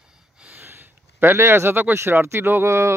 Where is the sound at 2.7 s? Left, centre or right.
Right.